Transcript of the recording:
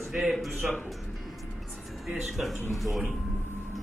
でプッシュアップをさせて、しっかり均等に。